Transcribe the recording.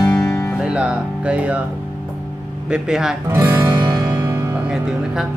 Còn đây là cây BP2. Bạn nghe tiếng nó khác.